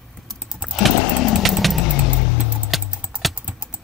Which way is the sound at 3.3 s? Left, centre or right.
Right.